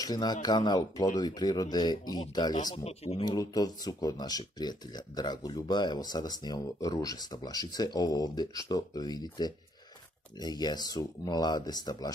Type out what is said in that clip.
Na kanal Plodovi prirode i dalje smo u Milutovcu kod našeg prijatelja Dragoljuba. Evo sada snimamo ruže stablašice. Ovo ovde što vidite jesu mlade stablašice.